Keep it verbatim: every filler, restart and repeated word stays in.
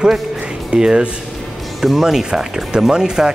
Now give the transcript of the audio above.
Quick is the money factor. The money factor.